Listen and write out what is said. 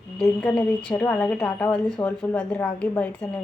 Drink అనేది ఇచ్చారు. అలాగే టాటా వాళ్ళది సోల్ఫుల్ వాళ్ళది రాగి బైట్స్ అనేవి.